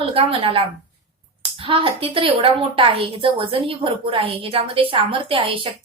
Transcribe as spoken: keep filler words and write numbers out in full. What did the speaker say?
मुलगा म्हणाला, हा हत्ती तर एवढा मोठा आहे, ह्याचं वजनही भरपूर आहे, ह्याच्यामध्ये सामर्थ्य आहे, शक्ती.